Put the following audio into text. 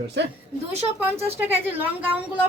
250 টাকায় যে লং গাউনগুলো।